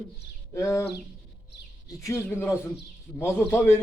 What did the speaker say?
200 bin lirasını mazota veriyorum.